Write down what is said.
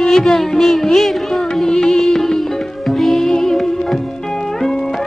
গানের কলি। প্রেম।